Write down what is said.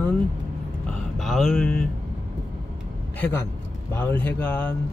마을 회관.